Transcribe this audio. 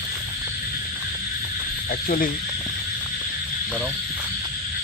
Actually দাঁড়াও।